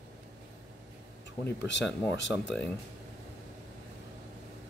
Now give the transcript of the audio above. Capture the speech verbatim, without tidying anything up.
twenty percent more something.